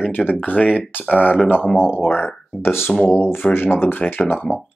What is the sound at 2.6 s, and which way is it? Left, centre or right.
Speech, left.